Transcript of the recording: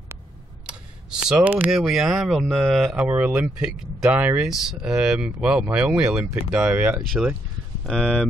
So here we are on our Olympic diaries. Well, my only Olympic diary actually.